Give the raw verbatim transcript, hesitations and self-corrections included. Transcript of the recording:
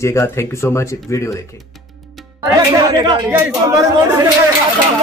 Thank you so much. Video देखें।